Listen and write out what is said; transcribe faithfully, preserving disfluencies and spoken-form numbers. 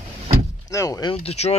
Now, out the drive.